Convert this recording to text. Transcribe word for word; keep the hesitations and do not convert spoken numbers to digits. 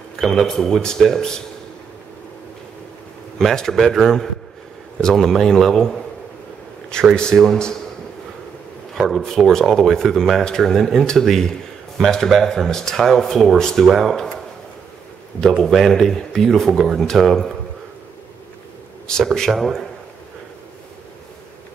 Coming up the wood steps. Master bedroom is on the main level. Tray ceilings, hardwood floors all the way through the master, and then into the master bathroom is tile floors throughout. Double vanity, beautiful garden tub, separate shower.